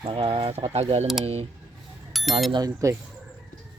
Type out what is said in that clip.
Baka sa katagalan eh maano na rin to eh.